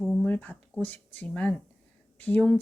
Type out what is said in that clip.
도움을 받고 싶지만 비용.